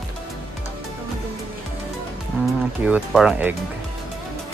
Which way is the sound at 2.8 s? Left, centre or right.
Centre.